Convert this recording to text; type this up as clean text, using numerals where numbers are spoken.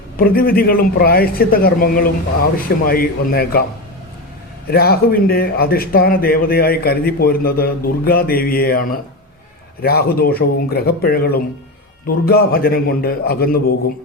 പ്രതിവിധികളും പ്രായശ്ചിത്ത കർമ്മങ്ങളും ആവശ്യമായി വന്നേക്കാം. രാഹുവിന്റെ അധിഷ്ഠാന ദേവതയായി കരുതിപ്പോരുന്നത് ദുർഗാദേവിയെയാണ്. രാഹുദോഷവും ഗ്രഹപ്പിഴകളും ദുർഗാഭജനം കൊണ്ട് അകന്നുപോകും.